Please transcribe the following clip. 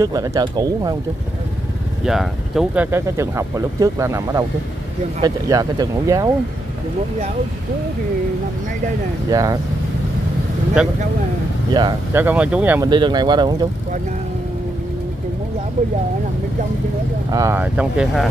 Trước là cái chợ cũ phải không chú? Dạ, chú cái trường học mà lúc trước là nằm ở đâu chú? Trường học. Dạ, cái trường mẫu giáo. Trường mẫu giáo cũ thì nằm ngay đây này. Dạ. Dạ, cháu cảm ơn chú nha, mình đi đường này qua đâu không chú? Còn trường mẫu giáo bây giờ nằm bên trong kia nữa. À, trong kia ha.